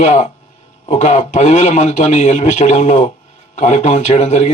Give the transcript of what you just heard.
ఒక 10,000 మందితోని ఎల్బీ స్టేడియంలో కార్యక్రమం చేయడం జరిగింది.